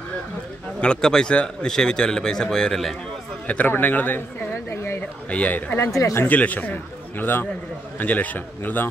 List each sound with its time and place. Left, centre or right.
0.7 s a man's voice: centre
3.4 s a man's voice: centre
4.6 s a sound: left
5.3 s a man's voice: centre
5.8 s speech: left
6.1 s a man's voice: left